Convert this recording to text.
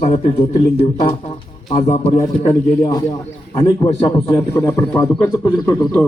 आपली ज्योतिर्लिंग देवता आज आपण या ठिकाणी गेल्या अनेक वर्षापासून या ठिकाणी आपण पादुकाचं पूजन करत होतो.